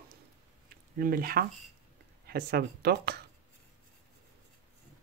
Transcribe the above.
الملحة حسب الذوق.